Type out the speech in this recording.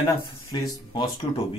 Anopheles mosquito भी।